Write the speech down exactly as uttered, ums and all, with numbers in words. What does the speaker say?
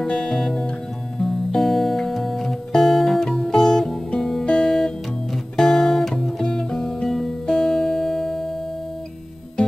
(no speech)